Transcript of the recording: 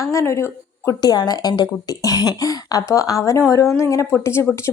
അങ്ങനൊരു കുട്ടിയാണ് എന്റെ കുട്ടി. അപ്പോൾ അവൻ ഓരോന്നും ഇങ്ങനെ പൊട്ടിച്ച് പൊട്ടിച്ച്.